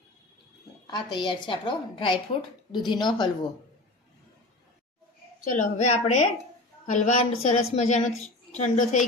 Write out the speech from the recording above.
આ તૈયાર છે આપણો ડ્રાયફ્રૂટ દૂધીનો હલવો. ચલો, હવે આપણે હલવા સરસ મજાનો ઠંડો થઈ.